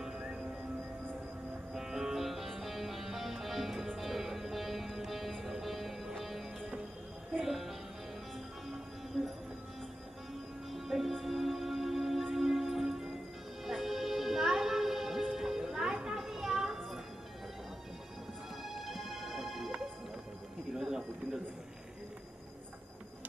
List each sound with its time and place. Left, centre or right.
0.0 s music: centre
1.7 s music: centre
10.7 s music: centre
18.6 s music: centre
20.7 s a sound: centre